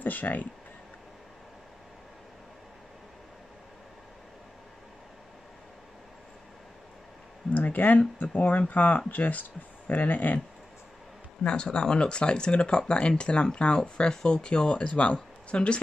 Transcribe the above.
The shape. And then again, the boring part, just filling it in. And that's what that one looks like. So I'm going to pop that into the lamp now for a full cure as well. So I'm just